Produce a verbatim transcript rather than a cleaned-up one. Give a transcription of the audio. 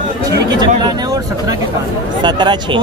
छह की चकलान है और सत्रह के कान। सत्रह छः।